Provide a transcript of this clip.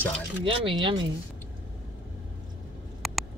Yummy, yummy.